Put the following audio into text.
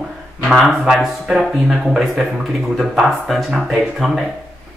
Mas vale super a pena comprar esse perfume, que ele gruda bastante na pele também.